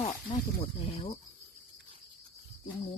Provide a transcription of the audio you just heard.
น่าจะหมดแล้ว ตรงนี้